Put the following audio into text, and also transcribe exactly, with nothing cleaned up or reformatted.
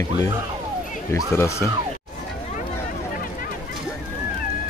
के लिए इस तरह से।